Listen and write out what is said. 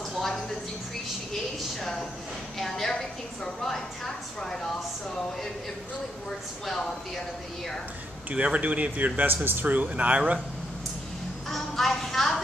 I mean, the depreciation and everything's a tax write-off, so it really works well at the end of the year. Do you ever do any of your investments through an IRA? I haven't.